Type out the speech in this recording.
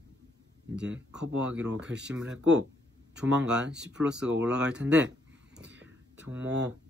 이제 커버하기로 결심을 했고 조만간 C 플러스가 올라갈 텐데 정모.